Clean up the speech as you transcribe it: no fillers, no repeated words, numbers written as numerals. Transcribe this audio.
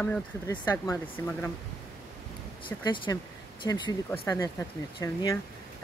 3-4 დღის საკმარისი, მაგრამ დღეს ჩემ შვილიკოსთან ერთად მირჩევნია.